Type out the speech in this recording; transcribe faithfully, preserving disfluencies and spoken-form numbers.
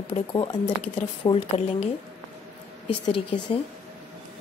कपड़े को अंदर की तरफ फोल्ड कर लेंगे इस तरीके से।